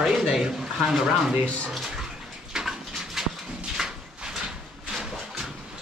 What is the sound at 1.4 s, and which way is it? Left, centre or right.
Speech, left.